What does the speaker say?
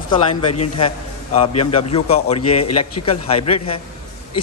The line variant है BMW का और ये इलेक्ट्रिकल हाइब्रिड है।